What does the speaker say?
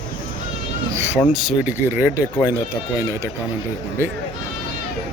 Funds వీటికి rate ఎక్కువైందా తక్కువైందా అయితే కామెంట్లో చెప్పండి.